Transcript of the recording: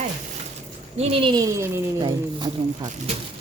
นี่นี่นี่นี่นี่นี่นี่ ใส่เอาถุงผัก